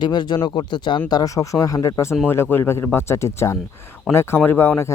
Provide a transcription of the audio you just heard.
ডিমের জন্য করতে চান তারা সবসময় 100% মহিলা কোয়েল পাখির বাচ্চাটি চান। অনেক খামারি বা অনেক।